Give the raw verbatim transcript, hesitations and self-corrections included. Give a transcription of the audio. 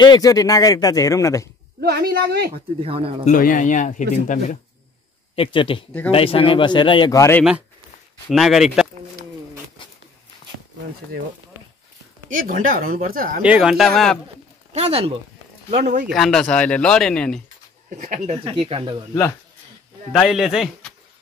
एकचोटि नागरिकता चाहिँ हेरौँ न दाइ। लु हामी लाग्यौँ है। कति देखाउने होला? लु यहाँ यहाँ खिचिदिउँ त मेरो एकचोटि दाइसँगै बसेर यो घरैमा नागरिकता। मान्छे चाहिँ हो एक घन्टा हराउनु पर्छ। एक घन्टामा कहाँ जानुभयो? लड्नुभयो कि? काण्ड छ अहिले, लड्यो नि अनि। काण्ड चाहिँ के काण्ड गर्नु? ल दाइले चाहिँ।